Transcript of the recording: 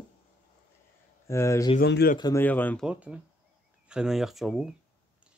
J'ai vendu la crémaillère à un pote, hein, crémaillère turbo.